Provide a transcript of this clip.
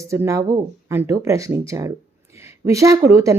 చేస్తున్నావు అంటూ ప్రశ్నించాడు. విశాఖుడు తన